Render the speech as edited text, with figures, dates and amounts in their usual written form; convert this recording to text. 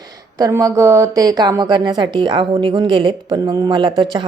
तर मग ते कामं करण्यासाठी आहो निघून गेलेत, पण मग मला तर चहा.